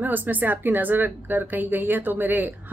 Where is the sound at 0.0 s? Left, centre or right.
Right.